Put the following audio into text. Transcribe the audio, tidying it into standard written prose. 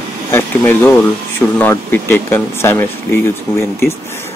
Astemizole should not be taken simultaneously using when this.